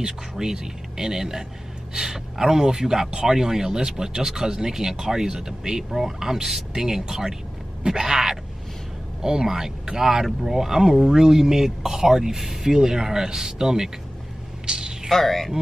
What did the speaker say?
He's crazy. And I don't know if you got Cardi on your list, but just because Nicki and Cardi is a debate, bro, I'm stinging Cardi bad. Oh my God, bro. I'ma really make Cardi feel it in her stomach. All right.